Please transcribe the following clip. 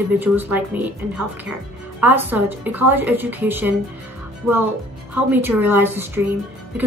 Individuals like me in healthcare. As such, a college education will help me to realize this dream because